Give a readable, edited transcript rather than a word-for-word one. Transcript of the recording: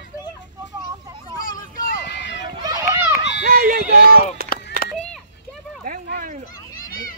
There you go. That line.